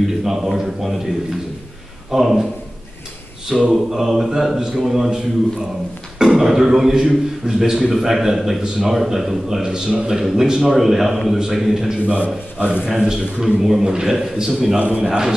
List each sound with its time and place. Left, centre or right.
0.0 s a man's voice: centre
2.0 s a man's voice: centre
3.7 s a man's voice: centre
6.2 s a man's voice: centre
12.1 s a man's voice: right
13.0 s a man's voice: centre
14.8 s a man's voice: right
15.0 s a man's voice: centre